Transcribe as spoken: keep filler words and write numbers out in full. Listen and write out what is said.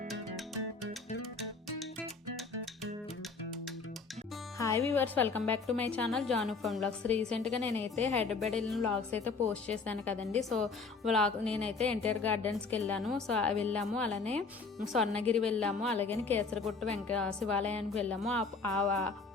Hi viewers, welcome back to my channel Janu fun vlogs. రీసెంట్గా నేనైతే హైదరాబాద్ వెళ్ళిన vlogs అయితే పోస్ట్ చేశాను కదండి. సో వ్లాగ్ నేనైతే ఎన్టీఆర్ గార్డెన్స్కి వెళ్ళాను. సో వెళ్ళాము, అలానే స్వర్ణగిరి వెళ్ళాము, అలాగే కీసరగుట్ట వెంక శివాలయానికి వెళ్ళాము. ఆ.